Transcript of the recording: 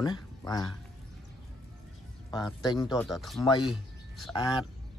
ណាបាទបាទទិញតតែថ្មីស្អាត។